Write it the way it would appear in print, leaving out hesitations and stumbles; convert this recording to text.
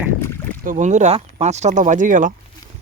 তো বন্ধুরা 5টা তো বাজে গেল।